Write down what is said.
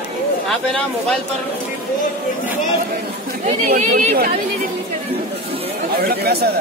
आप है ना मोबाइल पर।